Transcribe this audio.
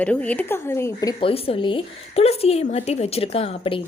எதுக்காகவே இப்படி பொய் சொல்லி துளசியை மாற்றி வச்சிருக்கான் அப்படின்னு.